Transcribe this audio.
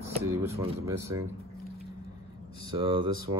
Let's see which one's missing. So this one.